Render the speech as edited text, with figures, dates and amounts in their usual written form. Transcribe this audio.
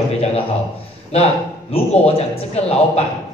非常的好。那如果我讲这个老板。